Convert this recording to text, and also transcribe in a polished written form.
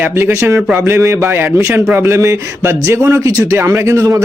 অ্যাপ্লিকেশনের প্রবলেমে বা অ্যাডমিশন প্রবলেমে বা যে কোনো কিছুতে আমরা কিন্তু তোমাদের।